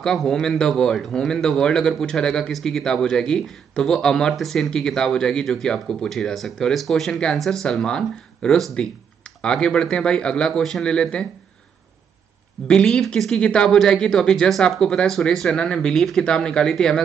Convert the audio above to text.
Home in the world. Home in the world अगर पूछा जाएगा किसकी किताब हो जाएगी तो वो अमर्त्य सेन की किताब हो जाएगी, जो कि आपको पूछी जा सकती है। और इस क्वेश्चन का आंसर सलमान रुश्दी। आगे बढ़ते हैं भाई, अगला क्वेश्चन ले लेते हैं। बिलीव किसकी किताब हो जाएगी? तो अभी जस्ट आपको पता है सुरेश रैना ने बिलीव किताब निकाली थी। MS।